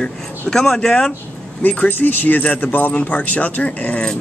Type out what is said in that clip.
So come on down, meet Chrissy. She is at the Baldwin Park Shelter, and